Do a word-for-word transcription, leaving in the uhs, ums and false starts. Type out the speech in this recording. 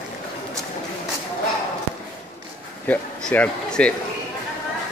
Yuk, siap, sip.